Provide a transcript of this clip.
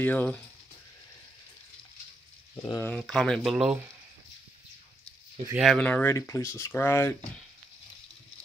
Comment below. If you haven't already, please subscribe.